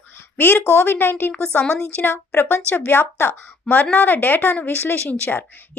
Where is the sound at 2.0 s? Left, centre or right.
Left.